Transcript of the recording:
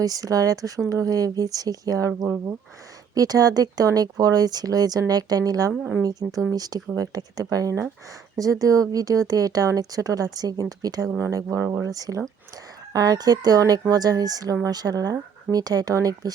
হয়েছিল আর এত সুন্দর হয়ে ভিজছে কি আর বলবো। পিঠা দেখতে অনেক বড়ই ছিল, এই জন্য একটাই নিলাম। আমি কিন্তু মিষ্টি খুব একটা খেতে পারি না, যদিও ভিডিওতে এটা অনেক ছোট লাগছে, কিন্তু পিঠাগুলো অনেক বড় বড় ছিল আর খেতে অনেক মজা হয়েছিল মাশাআল্লাহ। মিঠাইটা অনেক বেশি।